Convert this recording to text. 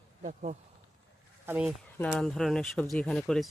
দেখো আমি নানান ধরনের সবজি এখানে করেছি।